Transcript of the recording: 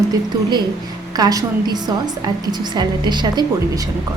মধ্যে তুলে কাসন্দি সস আর কিছু স্যালাডের সাথে পরিবেশন করো।